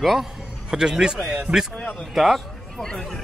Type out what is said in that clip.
Chociaż blisko, blisko, tak?